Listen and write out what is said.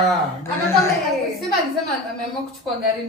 Alisema ameamua kuchukua gari.